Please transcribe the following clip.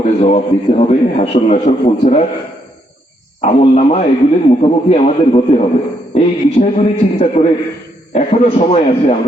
জবাব দিতে হবে। হাসর নাসর পুলসিরাত আমলনামা এগুলির মুখোমুখি আমাদের হতে হবে। এই বিষয়গুলি চিন্তা করে এখনো সময় আছে। আমরা।